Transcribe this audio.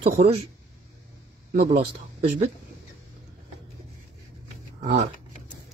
تخرج من بلاصتها. اجبد، ها.